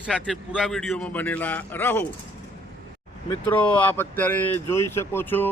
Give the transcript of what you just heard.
સાથે પૂરા વિડીયોમાં બનેલા રહો. મિત્રો, આપ અત્યારે જોઈ શકો છો.